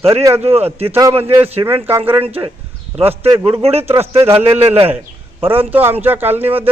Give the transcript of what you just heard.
तरी अजून तिथं म्हणजे सिमेंट काँक्रीटचे रस्ते, गुडगुडीत रस्ते झालेले आहे, परंतु आमच्या कॉलनीमध्ये.